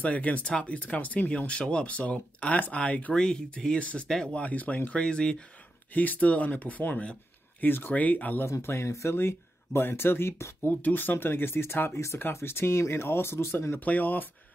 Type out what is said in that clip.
It's like against top Eastern Conference team, he don't show up. So I agree. He is stat wise, he's playing crazy. He's still underperforming. He's great. I love him playing in Philly. But until he will do something against these top Eastern Conference team and also do something in the playoff,